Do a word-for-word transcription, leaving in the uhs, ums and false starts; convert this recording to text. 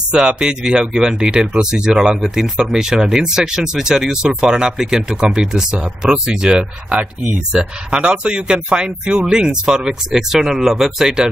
Uh, page we have given detailed procedure along with information and instructions which are useful for an applicant to complete this uh, procedure at ease. And also you can find few links for ex external uh, website.